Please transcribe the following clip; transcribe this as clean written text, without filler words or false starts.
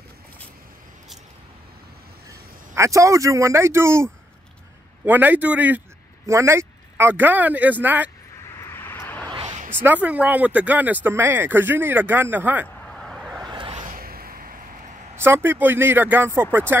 I told you when they do these, a gun is not, it's nothing wrong with the gun, it's the man, because you need a gun to hunt. Some people need a gun for protection.